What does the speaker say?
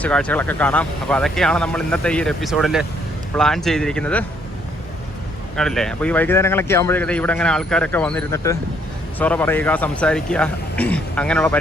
കാഴ്ചകളൊക്കെ കാണാം. അപ്പോൾ അതൊക്കെയാണ് നമ്മൾ ഇന്നത്തെ ഈ ഒരു എപ്പിസോഡിൽ പ്ലാൻ ചെയ്തിരിക്കുന്നത്. കണ്ടില്ലേ? അപ്പോൾ ഈ വൈകുന്നേരങ്ങളൊക്കെ ആകുമ്പോഴേക്കും ഇവിടെ അങ്ങനെ ആൾക്കാരൊക്കെ വന്നിരുന്നിട്ട് സൊറ പറയുക, സംസാരിക്കുക, അങ്ങനെയുള്ള.